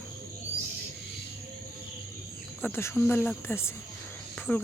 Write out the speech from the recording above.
কত সুন্দর লাগতেছে ফুল।